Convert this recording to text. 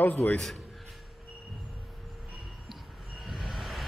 Os dois.